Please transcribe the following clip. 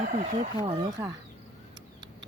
เพิ่งเคยพ้อเลยค่ะ